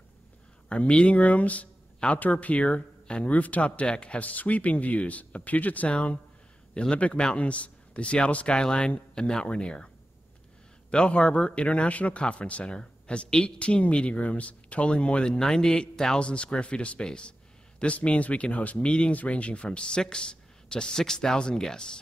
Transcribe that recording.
Our meeting rooms, outdoor pier, and rooftop deck have sweeping views of Puget Sound, the Olympic Mountains, the Seattle skyline, and Mount Rainier. Bell Harbor International Conference Center has 18 meeting rooms totaling more than 98,000 square feet of space. This means we can host meetings ranging from 6 to 6,000 guests.